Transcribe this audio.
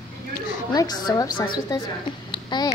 I'm like so obsessed with this.